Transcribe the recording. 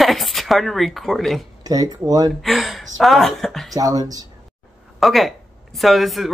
I started recording. Take one. Sprite challenge. Okay, so this is.